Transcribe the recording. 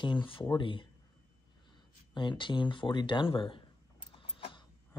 1940 Denver.